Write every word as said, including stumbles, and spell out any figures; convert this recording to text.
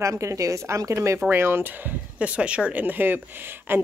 I'm gonna do is I'm gonna move around the sweatshirt in the hoop and